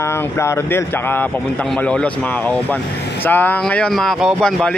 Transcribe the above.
Plaridel tsaka papuntang Malolos mga kauban. Sa ngayon mga kauban, bali